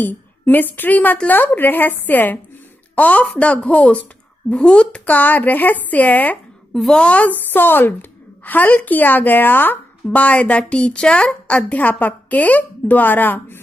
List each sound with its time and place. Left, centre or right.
0.0 s a woman's voice: left